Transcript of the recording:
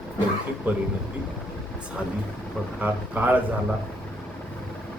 त्याची परिणती झाली. पण हा काळ झाला.